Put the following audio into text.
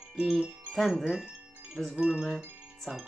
I tędy wyzwólmy całkowicie.